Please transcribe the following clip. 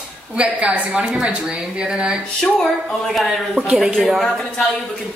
Wait, guys, you want to hear my dream the other night? Sure. Oh my god, I really fucked up dream. I'm not going to tell you, but